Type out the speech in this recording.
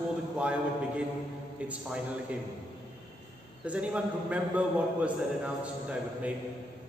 The choir would begin its final hymn. Does anyone remember what was that announcement I would make?